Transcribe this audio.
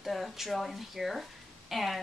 the drill in here, and